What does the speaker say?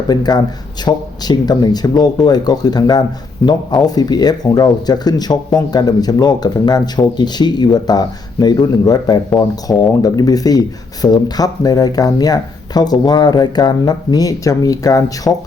เป็นการชกชิงตำแหน่งแชมป์โลกด้วย ก็คือทางด้านน็อกเอาท์ CPF ของเราจะขึ้นชกป้องกันตำแหน่งแชมป์โลกกับทางด้านโชกิชิอิวาตะในรุ่น 108 ปอนด์ของ WBC เสริมทัพในรายการเนี้ยเท่ากับว่ารายการนัดนี้จะมีการชก